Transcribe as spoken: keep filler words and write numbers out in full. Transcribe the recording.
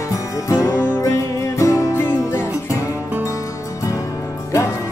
If you ran into that tree. Got